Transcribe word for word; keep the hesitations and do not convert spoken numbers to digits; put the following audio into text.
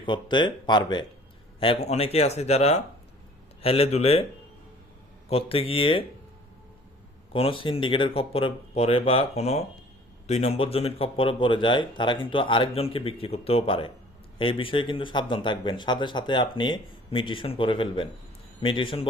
করতে পারবে। এখন অনেকে আছে যারা হেলে দুলে করতে গিয়ে কোনো সিন্ডিকেটের খপ্পরে পড়ে বা কোনো দুই নম্বর জমির খপ্পরে পড়ে যায়, তারা কিন্তু আরেকজনকে বিক্রি করতেও পারে। এই বিষয়ে কিন্তু সাবধান থাকবেন। সাথে সাথে আপনি মিউটেশন করে ফেলবেন। মিউটেশন।